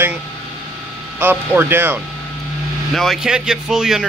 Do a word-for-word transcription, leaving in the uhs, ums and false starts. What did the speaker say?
Up or down. Now I can't get fully under.